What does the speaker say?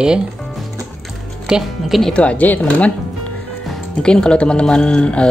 Oke, mungkin itu aja ya teman-teman. Mungkin kalau teman-teman